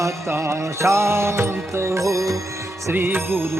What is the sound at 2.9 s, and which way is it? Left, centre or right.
Music, right.